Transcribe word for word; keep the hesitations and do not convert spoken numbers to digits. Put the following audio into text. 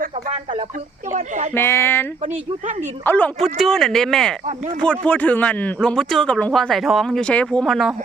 กับวานกันละพึกจะว่าใจ แมน บัดนี้อยู่ทางดิน เอาหลวงปู่จื้อนั่นเด้แม่ พูดพูดถึงอันหลวงปู่จื้อกับหลวงพ่อสายทองอยู่ชัยภูมิเขาเนาะ